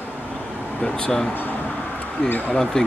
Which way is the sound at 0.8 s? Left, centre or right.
Centre.